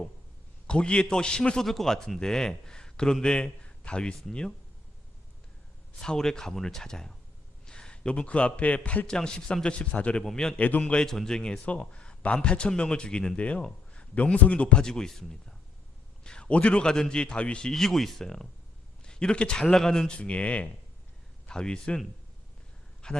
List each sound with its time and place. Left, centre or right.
0.7 s a man's voice: centre
6.0 s a man's voice: centre
10.6 s a man's voice: left
11.0 s a man's voice: centre
23.0 s a man's voice: centre